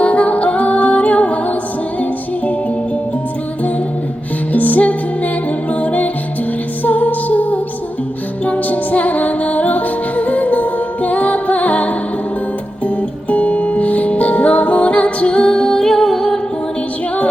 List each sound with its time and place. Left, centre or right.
0.0 s music: left
4.5 s music: left; by 16.4 s centre